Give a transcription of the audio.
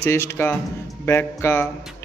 Chest का, back का।